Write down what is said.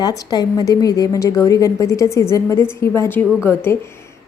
याच टाईममध्ये मिळते, म्हणजे गौरी गणपतीच्या सीझनमध्येच ही भाजी उगवते.